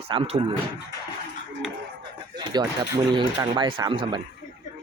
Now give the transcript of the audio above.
3 ทุ่ม สุดยอดครับ มื้อนี้ยังตั้งบ่าย 3 ซ้ำบัด